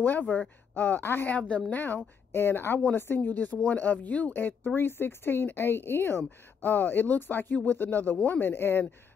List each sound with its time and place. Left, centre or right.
0.0 s speech: left